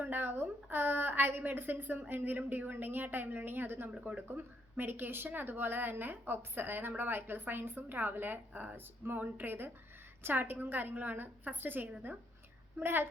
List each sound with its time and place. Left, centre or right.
0.0 s speech: right